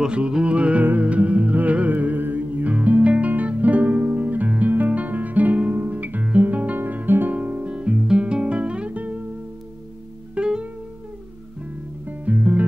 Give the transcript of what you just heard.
A su dueño.